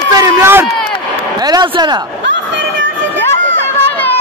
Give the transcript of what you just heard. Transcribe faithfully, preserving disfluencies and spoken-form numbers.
Aferin lan. Helal sana. Aferin Yasin. Yasin devam et.